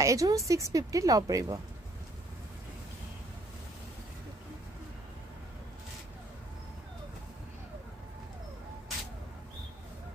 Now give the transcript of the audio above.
এইযোৰ 650 ল'ব পাৰিব।